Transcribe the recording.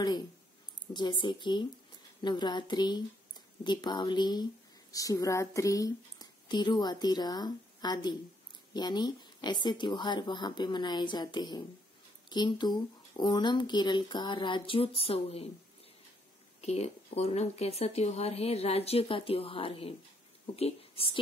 जैसे कि नवरात्रि, दीपावली, शिवरात्रि, तिरुवातिरा आदि, यानी ऐसे त्योहार वहां पे मनाए जाते हैं। किंतु ओणम केरल का राज्योत्सव है। कि ओणम कैसा त्योहार है? राज्य का त्योहार है। ओके।